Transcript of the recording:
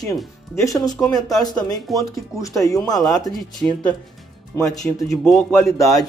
Deixa nos comentários também quanto que custa aí uma lata de tinta, uma tinta de boa qualidade.